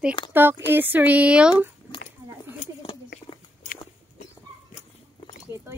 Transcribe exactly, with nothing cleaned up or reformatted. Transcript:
TikTok is real. Ala, sige, sige, sige. Ito.